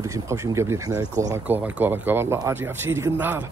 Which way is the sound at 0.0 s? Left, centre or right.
Centre.